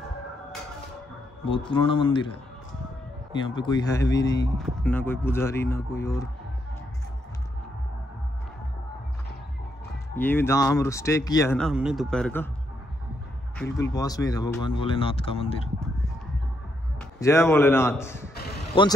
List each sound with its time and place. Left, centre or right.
1.4 s speech: centre
3.3 s speech: centre
10.1 s speech: centre
13.9 s speech: centre
17.2 s speech: centre
18.3 s basketball bounce: left